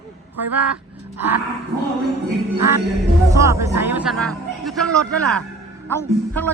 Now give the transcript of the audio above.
ข่อยว่าอาด อาด ซอไปใส่มาสั่นว่าอยู่ทั้งรถไหมล่ะ เอาทั้งรถ